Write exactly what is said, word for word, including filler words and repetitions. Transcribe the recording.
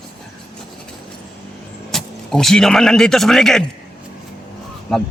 Kung sino man nandito sa paligid, mag